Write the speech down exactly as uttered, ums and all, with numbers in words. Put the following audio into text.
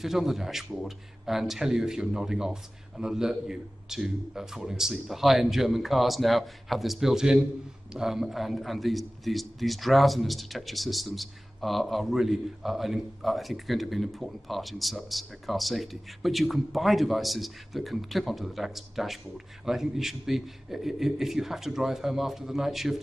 Fit on the dashboard and tell you if you're nodding off and alert you to uh, falling asleep. The high-end German cars now have this built in, um, and, and these, these, these drowsiness detector systems are, are really, uh, an, I think, going to be an important part in car safety. But you can buy devices that can clip onto the dash dashboard, and I think you should be, if you have to drive home after the night shift,